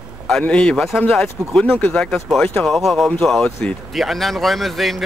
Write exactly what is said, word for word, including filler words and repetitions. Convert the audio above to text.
Ah, nee, was haben Sie als Begründung gesagt, dass bei euch der Raucherraum so aussieht? Die anderen Räume sehen